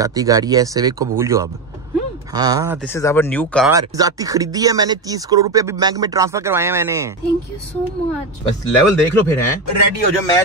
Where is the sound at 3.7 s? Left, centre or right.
Centre.